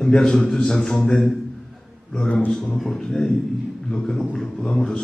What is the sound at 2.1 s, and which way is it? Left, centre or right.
Speech, left.